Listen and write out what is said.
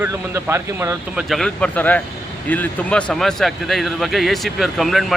ಮುಂದೆ ಪಾರ್ಕಿಂಗ್ ಮಾಡೋರು ತುಂಬ ಜಗಳಕ್ಕೆ ಬರ್ತಾರೆ. ಇಲ್ಲಿ ತುಂಬ ಸಮಸ್ಯೆ ಆಗ್ತಿದೆ. ಇದ್ರ ಬಗ್ಗೆ ACP ಅವ್ರು ಕಂಪ್ಲೇಂಟ್.